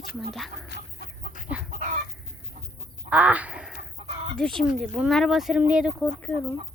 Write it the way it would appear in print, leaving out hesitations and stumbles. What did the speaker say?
Kaçma, gel. Gel. Ah. Dur şimdi bunları basarım diye de korkuyorum.